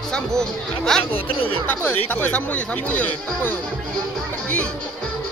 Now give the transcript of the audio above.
Sambung. Tak apa, tak apa, terus je. Tak apa, tak apa, sambung je, sambung je. Tak apa. Pergi.